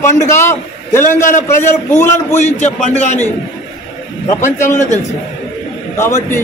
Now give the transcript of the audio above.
పండుగ, తెలంగాణ ప్రజలు పువ్వులను పూజించే పండుగ అని ప్రపంచంలోనే తెలుసు. కాబట్టి.